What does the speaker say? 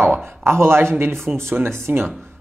Ó, a rolagem dele funciona assim, ó.